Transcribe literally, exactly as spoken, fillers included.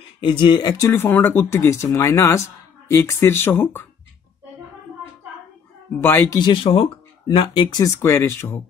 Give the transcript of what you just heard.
এই যে অ্যাকচুয়ালি ফর্মুলাটা কোত্থেকে এসছে? মাইনাস এক্স এর সহগ বাই কিসের সহগ না এক্স স্কোয়ারের সহগ।